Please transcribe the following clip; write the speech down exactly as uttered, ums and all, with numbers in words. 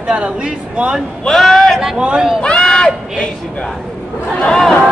Got at least one. What? One. What? Asian guy.